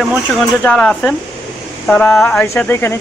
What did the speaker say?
মুন্সিগঞ্জে যারা আছেন তারা আইসা দেখে।